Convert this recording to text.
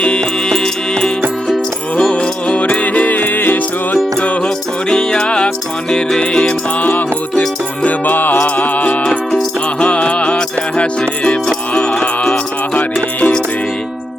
ওরে সত্য করিয়া কন রে মাহুত কোন বা আহা দেশে বাহারি রে।